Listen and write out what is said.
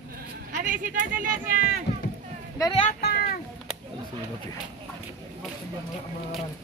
Adik situ aja lihatnya. Dari atas.